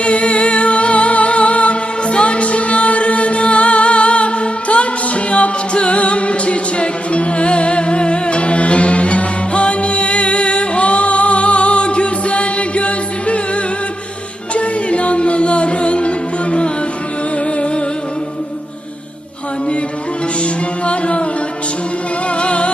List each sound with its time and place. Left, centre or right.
0.0 s music: left
14.5 s music: left
20.4 s music: left
22.4 s music: left